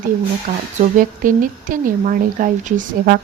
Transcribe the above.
देऊ नका. जो व्यक्ती नित्य नियमाने गायीची सेवा.